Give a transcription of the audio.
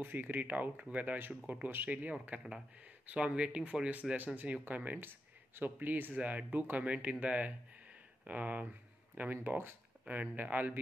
Figure it out whether I should go to Australia or Canada. So I'm waiting for your suggestions and your comments. So please do comment in the box, and I'll be